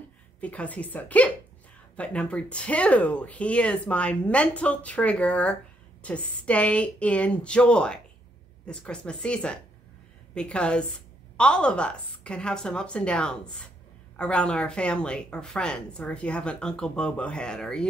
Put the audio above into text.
because he's so cute. But number two, he is my mental trigger to stay in joy this Christmas season, because all of us can have some ups and downs around our family or friends, or if you have an Uncle Bobohead, or you